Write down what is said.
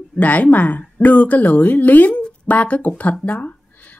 để mà đưa cái lưỡi liếm ba cái cục thịt đó.